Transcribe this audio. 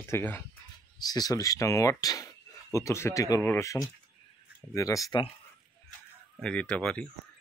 থেকে 46 নং ওয়ার্ড, উত্তর সিটি কর্পোরেশন, যে রাস্তা, এই এটা বাড়ি।